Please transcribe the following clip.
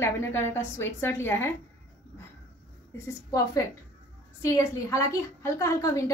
Lavender colour का sweat shirt लिया है। This is perfect seriously. हालांकि हल्का हल्का विंटर।